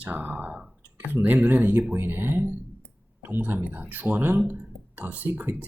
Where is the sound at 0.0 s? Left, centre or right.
Right.